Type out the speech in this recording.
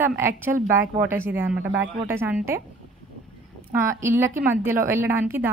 Actual back waters ఇదే అనమాట. Back waters అంటే ఇళ్ళకి మధ్యలో వెళ్ళడానికి.